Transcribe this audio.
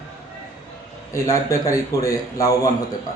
এই live bakery করে লাভবান হতে পারে।